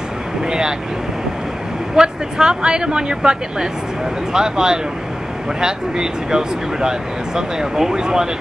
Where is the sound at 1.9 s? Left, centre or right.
Right.